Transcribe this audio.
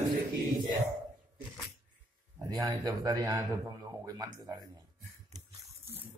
की जय। यहाँ तो उतर, यहाँ तो तुम लोगों के मन बिगड़ गए।